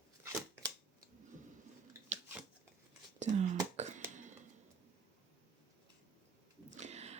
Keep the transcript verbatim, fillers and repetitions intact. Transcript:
Так.